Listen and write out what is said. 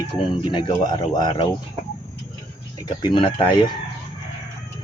Kong ginagawa araw-araw. Ay, kape muna tayo.